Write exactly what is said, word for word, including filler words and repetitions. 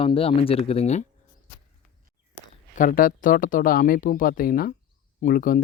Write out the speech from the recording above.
வந்து அமைஞ்சிருக்குதுங்க. கரெக்டாக தோட்டத்தோட அமைப்பும் பார்த்தீங்கன்னா உங்களுக்கு வந்து.